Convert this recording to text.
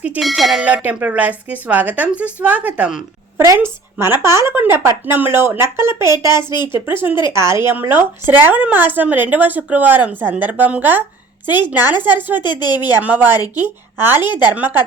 Kitchen ఛానల్లో temple వ్లాగ్స్కి స్వాగతం, సుస్వాగతం. ఫ్రెండ్స్, మన పాలకొండ పట్టణంలో నక్కలపేట శ్రీ త్రిపుర సుందరి ఆలయంలో శ్రావణ మాసం రెండవ శుక్రవారం సందర్భంగా శ్రీ జ్ఞాన సరస్వతి దేవి అమ్మవారికి ఆలయ ధర్మకర్త.